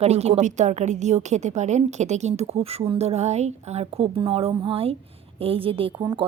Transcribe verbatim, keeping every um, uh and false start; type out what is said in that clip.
ফুলকপির তরকারি দিয়েও খেতে পারেন, খেতে কিন্তু খুব সুন্দর হয় আর খুব নরম হয়। এই যে দেখুন।